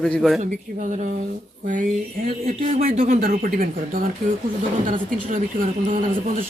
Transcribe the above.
বিক্রি করে? বিক্রি বাজার ওই এটা একবার দোকানদারের উপর ডিপেন্ড করে। দোকান কেউ কোনো দোকানদার আছে 300 টাকা বিক্রি করে, কোন দোকানদার আছে 50।